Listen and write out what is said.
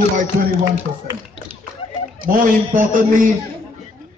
By 21%. More importantly,